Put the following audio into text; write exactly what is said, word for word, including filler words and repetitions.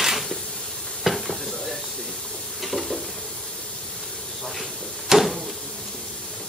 Essa olha assim.